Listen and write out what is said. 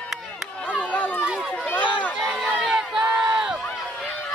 ¡Vamos, Gabo, viejo!